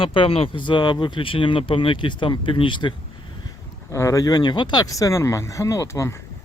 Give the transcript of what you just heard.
Напевно, за виключенням, напевно, якихось там північних районів. Отак, все нормально. Ну от вам.